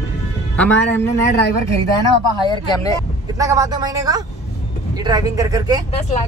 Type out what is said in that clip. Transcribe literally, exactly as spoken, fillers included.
हमारे हमने नया ड्राइवर खरीदा है ना पापा, हायर किया हमने। कितना कमाते हो महीने का ये ड्राइविंग कर करके? दस लाख।